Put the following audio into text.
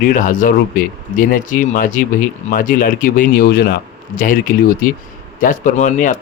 1,500 रुपये देण्याची माझी लाडकी बहीण योजना जाहीर केली होती. त्याचप्रमाणे.